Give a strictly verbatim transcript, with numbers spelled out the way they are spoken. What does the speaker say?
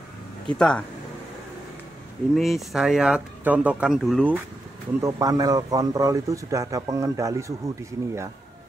Kita ini saya contohkan dulu untuk panel kontrol itu sudah ada pengendali suhu di sini ya.